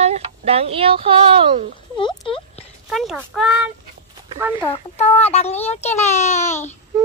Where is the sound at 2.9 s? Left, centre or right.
Centre.